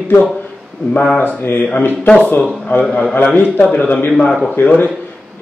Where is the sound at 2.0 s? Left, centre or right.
Left.